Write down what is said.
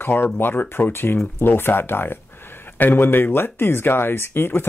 carb, moderate protein, low fat diet. And when they let these guys eat with